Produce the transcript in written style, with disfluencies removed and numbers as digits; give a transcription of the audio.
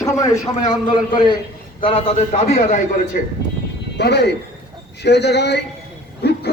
সময়ে সময়ে আন্দোলন করে তারা তাদের দাবি আদায় করেছে। তবে সেই জায়গায় দুঃখ।